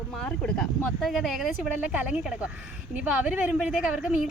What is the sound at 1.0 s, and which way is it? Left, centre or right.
Speech, centre.